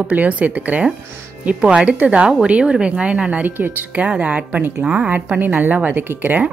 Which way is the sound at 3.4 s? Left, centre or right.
Right.